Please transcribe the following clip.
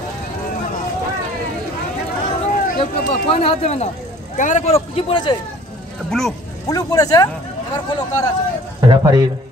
কেউ কয়েনে হাত দেবে না, ক্যামেরা করো। কি পড়েছে? ব্লু। ব্লু পড়েছে। এবার খোলো, কার আছে? রেফারির।